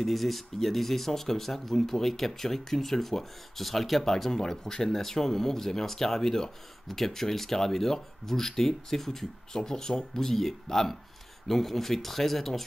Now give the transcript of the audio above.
Il y a des essences comme ça que vous ne pourrez capturer qu'une seule fois. Ce sera le cas par exemple dans la prochaine nation, à un moment vous avez un scarabée d'or. Vous capturez le scarabée d'or, vous le jetez, c'est foutu. 100% bousillé. Bam. Donc on fait très attention.